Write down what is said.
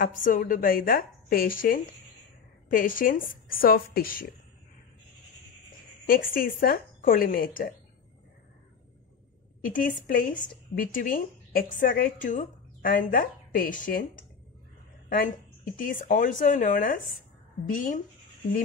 Absorbed by the patient's soft tissue. Next is a collimator. It is placed between X-ray tube and the patient, and it is also known as beam.